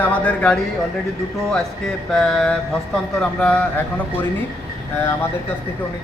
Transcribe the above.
আমাদের গাড়ি অলরেডি দুটো আজকে হস্তান্তর আমরা এখনও করিনি। আমাদের কাছ থেকে উনি।